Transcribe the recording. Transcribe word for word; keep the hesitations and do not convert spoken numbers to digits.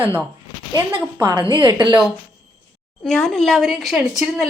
എന്നോ എന്നൊക്കെ പറഞ്ഞു കേട്ടല്ലോ. ഞാൻ എല്ലാവരെയും ക്ഷണിച്ചിരുന്നല്ലോ.